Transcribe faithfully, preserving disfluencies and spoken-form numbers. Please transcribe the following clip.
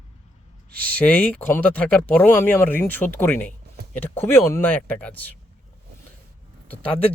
সেই ক্ষমতা থাকার পরেও আমি আমার ঋণ শোধ করি নাই। এটা খুবই অন্যায় একটা কাজ। তো তাদের।